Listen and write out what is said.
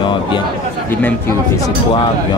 an, ebyen li menm ki rive, se 3 avyon.